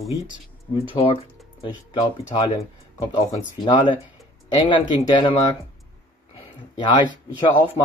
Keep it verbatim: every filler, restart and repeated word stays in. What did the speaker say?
Real Talk. Ich glaube, Italien kommt auch ins Finale. England gegen Dänemark. Ja, ich, ich höre auf mal.